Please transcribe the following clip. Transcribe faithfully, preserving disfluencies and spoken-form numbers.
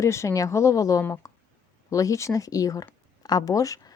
Вирішення головоломок, логічних ігор або ж.